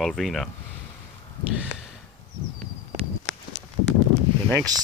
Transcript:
Olvina. The next